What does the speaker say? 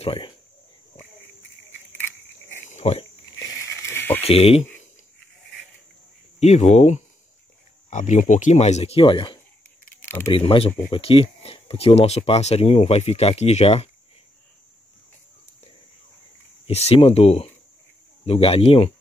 Olha. Olha. Ok. E vou abrir um pouquinho mais aqui, olha. Abrindo mais um pouco aqui, porque o nosso passarinho vai ficar aqui já em cima do galinho.